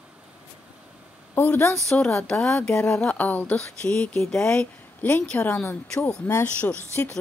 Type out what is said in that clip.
Oradan sonra da qərara aldıq ki, gedək Lənkəranın çox məşhur sitrus.